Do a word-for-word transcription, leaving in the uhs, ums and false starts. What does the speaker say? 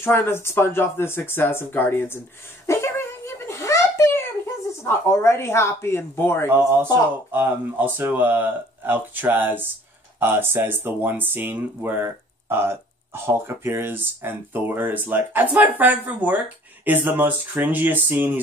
Trying to sponge off the success of Guardians and make everything even happier because it's not already happy and boring. Oh, also, um, also, uh, Alcatraz uh, says the one scene where uh, Hulk appears and Thor is like, "That's my friend from work," is the most cringiest scene he's